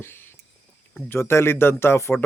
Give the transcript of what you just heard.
ಜೊತೆಲಿದ್ದಂಥ photo.